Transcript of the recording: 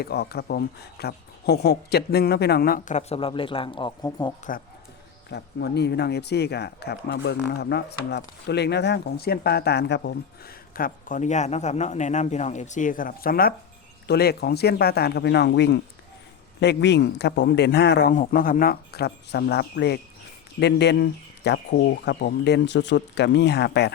ขออกครับผมครับ6671เนาะพี่น้องเนาะครับสำหรับเลขล่างออก66ครับ ครับงวดนี้พี่น้อง FC ก็ครับมาเบิ่งเนาะครับเนาะสำหรับตัวเลขแนวทางของเซียนปลาตาลครับผม ครับขออนุญาตเนาะครับเนาะแนะนำพี่น้อง FC ครับสำหรับตัวเลขของเซียนปลาตาลครับพี่น้องวิ่ง เลขวิ่งครับผมเด่น 5 รอง6เนาะครับเนาะครับสำหรับเลขเด่นเด่นจับคู่ครับผมเด่นสุดๆกับมี58